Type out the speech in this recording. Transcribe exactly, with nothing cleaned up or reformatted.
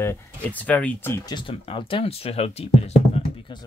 Uh, it's very deep. Just to, I'll demonstrate how deep it is, in fact, because